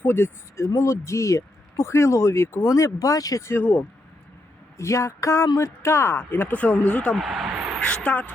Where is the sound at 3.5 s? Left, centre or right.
Left.